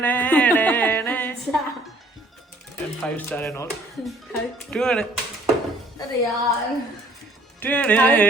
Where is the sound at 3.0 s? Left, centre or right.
Centre.